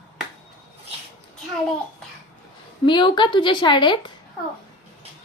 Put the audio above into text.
शाळेत. मी येऊ का तुझ्या शाळेत? हो.